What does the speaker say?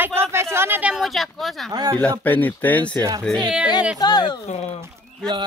Hay confesiones de muchas cosas. Y las penitencias, sí. Sí, de todo.